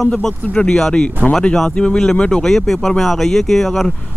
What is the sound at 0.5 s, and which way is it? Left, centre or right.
Speech, left.